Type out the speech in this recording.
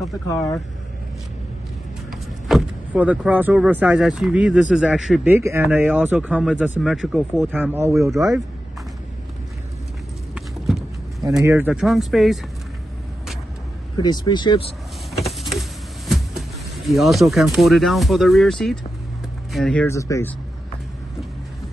Of the car. For the crossover size SUV, this is actually big, and it also comes with a symmetrical full-time all-wheel drive. And here's the trunk space. Pretty spacious. You also can fold it down for the rear seat. And here's the space.